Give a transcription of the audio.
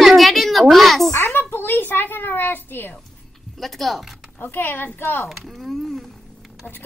Get in the bus. I'm a police. I can arrest you. Let's go. Okay, let's go. Let's go.